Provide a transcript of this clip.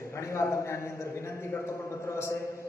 ઘણીવાર તમને આની અંદર વિનંતી કરતો પણ પત્ર હશે.